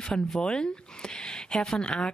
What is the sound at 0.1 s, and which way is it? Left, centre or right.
Speech, centre.